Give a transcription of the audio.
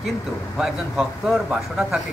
কিন্তু একজন ভক্তর বাসনা থাকে।